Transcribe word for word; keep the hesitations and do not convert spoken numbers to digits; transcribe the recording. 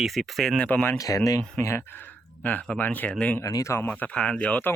สี่สิบเซนเนี่ยประมาณแขนหนึ่งนี่ฮะ อ่าประมาณแขนหนึ่งอันนี้ทองบางสะพานเดี๋ยวต้อง